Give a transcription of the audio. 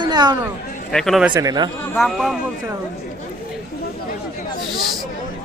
এখনো বেচেনি না? দাম কম বলছে।